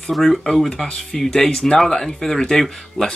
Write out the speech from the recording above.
Through over the past few days. Now without any further ado, let's